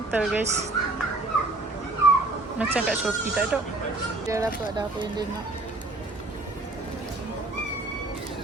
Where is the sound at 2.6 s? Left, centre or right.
Centre.